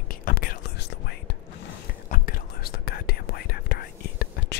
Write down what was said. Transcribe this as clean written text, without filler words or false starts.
I'm gonna lose the weight. I'm gonna lose the goddamn weight after I eat a